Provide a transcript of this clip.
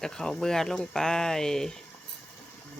ก็ข้าวเบื่อลงไป